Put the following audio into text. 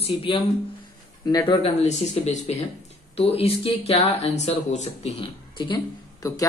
CPM network analysis के base पे है, तो इसके क्या आंसर हो सकते हैं, ठीक है। तो क्या